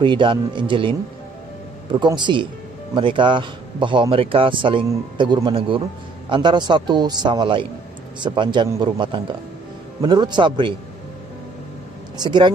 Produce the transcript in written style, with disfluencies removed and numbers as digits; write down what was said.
Dan Angeline berkongsi mereka bahawa mereka saling tegur-menegur antara satu sama lain sepanjang berumah tangga. Menurut Sabri, sekiranya